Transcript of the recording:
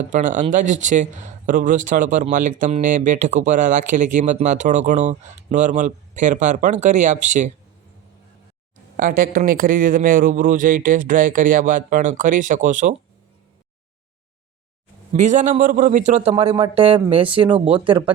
પણ અંદાજિત છે. રૂબરૂ સ્થળ પર માલિક તમને બેઠક ઉપર રાખેલી કિંમતમાં થોડો ઘણો નોર્મલ ફેરફાર પણ કરી આપશે. આ ટ્રેક્ટરની ખરીદી તમે રૂબરૂ જઈ ટેસ્ટ ડ્રાઈવ કર્યા બાદ પણ કરી શકો છો. બીજા નંબર પર મિત્રો, તમારી માટે મેસીનું 72.